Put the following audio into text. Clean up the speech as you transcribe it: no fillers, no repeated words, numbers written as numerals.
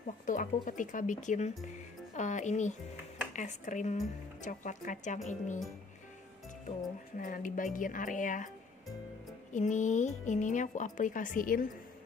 Waktu aku ketika bikin ini es krim coklat kacang ini gitu. Nah, di bagian area ini aku aplikasiin.